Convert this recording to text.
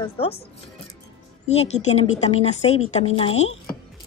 Los dos. Y aquí tienen vitamina C y vitamina E.